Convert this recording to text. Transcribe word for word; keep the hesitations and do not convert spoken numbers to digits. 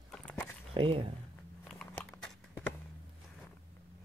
Après, euh,